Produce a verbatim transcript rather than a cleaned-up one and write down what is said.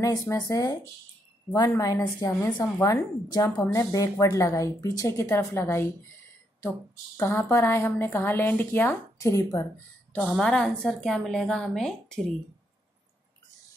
हमने इसमें से वन माइनस किया, मीन्स हम वन जंप हमने बैकवर्ड लगाई, पीछे की तरफ लगाई, तो कहाँ पर आए हमने, कहाँ लैंड किया, थ्री पर। तो हमारा आंसर क्या मिलेगा हमें, थ्री।